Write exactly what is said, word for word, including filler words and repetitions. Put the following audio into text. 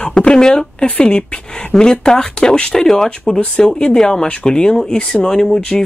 O primeiro é Felipe, militar que é o estereótipo do seu ideal masculino e sinônimo de